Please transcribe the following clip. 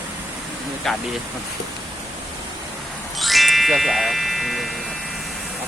บรรยากาศดี เสื้อสวยครับ